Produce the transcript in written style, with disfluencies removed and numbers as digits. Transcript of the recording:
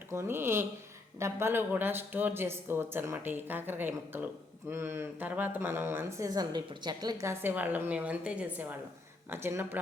పెట్టుకొని డబ్బాలో కూడా స్టోర్ చేసుకోవచ్చు అనమాట ఈ కాకరకాయ ముక్కలు. తర్వాత మనం అన్ సీజన్లో ఇప్పుడు చెట్లకు కాసేవాళ్ళం, మేము అంతే చేసేవాళ్ళం మా చిన్నప్పుడు.